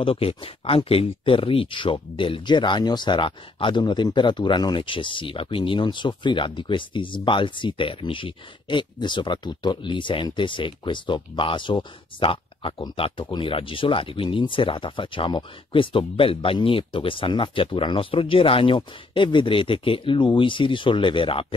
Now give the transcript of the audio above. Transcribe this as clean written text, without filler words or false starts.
Modo che anche il terriccio del geranio sarà ad una temperatura non eccessiva, quindi non soffrirà di questi sbalzi termici e soprattutto li sente se questo vaso sta a contatto con i raggi solari. Quindi in serata facciamo questo bel bagnetto, questa annaffiatura al nostro geranio e vedrete che lui si risolleverà.